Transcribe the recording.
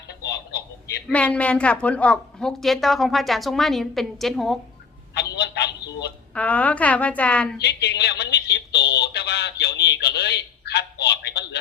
มันออก 67 แม่นแม่นค่ะ ผลออก 67 แต่ว่าของพระอาจารย์ส่งมานี่มันเป็น 76 คำนวณตามสูตร อ๋อค่ะพระอาจารย์ ที่จริงแล้วมันมี 10 โต แต่ว่าเที่ยวนี้ก็เลยคัดออกให้มันเหลือ